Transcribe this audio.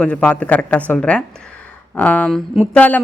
கொஞ்சம் பார்த்து கரெக்டாக சொல்கிறேன். முத்தாலம்மன்.